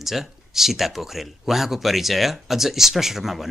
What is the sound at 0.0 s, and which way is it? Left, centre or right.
Speech, centre.